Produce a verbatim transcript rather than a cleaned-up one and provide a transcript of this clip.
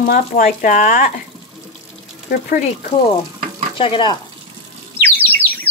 Up like that. They're pretty cool. Check it out.